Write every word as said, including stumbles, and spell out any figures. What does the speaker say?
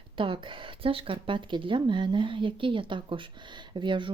Так, це шкарпетки для мене, які я також в'яжу.